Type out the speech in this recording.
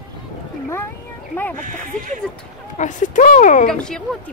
מאיה, מאיה, אבל תחזיקי את זה טוב. אז זה טוב. גם שיראו אותי.